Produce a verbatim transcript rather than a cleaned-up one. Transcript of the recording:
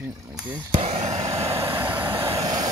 Like this.